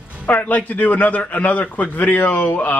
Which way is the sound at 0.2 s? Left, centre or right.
Left.